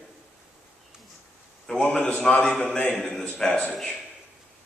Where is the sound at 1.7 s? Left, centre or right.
Centre.